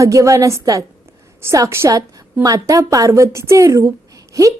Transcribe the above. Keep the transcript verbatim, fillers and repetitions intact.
भाग्यवान असतात. साक्षात माता पार्वतीचे रूप हे.